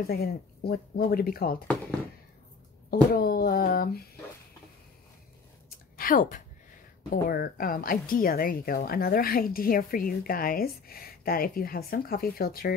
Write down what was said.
What would it be called? A little help or idea. There you go. Another idea for you guys that if you have some coffee filters.